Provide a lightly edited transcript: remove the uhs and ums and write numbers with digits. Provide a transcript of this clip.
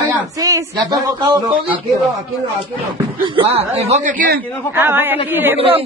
Sí. Ya está enfocado todo. Aquí no, aquí no, aquí no. Ah, enfoque aquí. Ah, vaya, aquí.